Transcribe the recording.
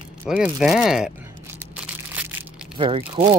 Look at that. Very cool.